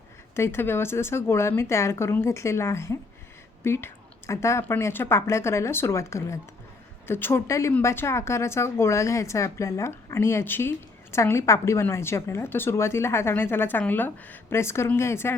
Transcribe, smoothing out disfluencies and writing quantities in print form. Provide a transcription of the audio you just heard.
तर इथं व्यवस्थित असा गोळा मी तयार करून घेतलेला आहे पीठ. आता आपण याच्या पापड्या करायला सुरुवात करूयात. तर छोट्या लिंबाच्या आकाराचा गोळा घ्यायचा आहे आपल्याला आणि याची चांगली पापडी बनवायची आपल्याला. तर सुरुवातीला हाताने त्याला चांगलं प्रेस करून घ्यायचं आहे.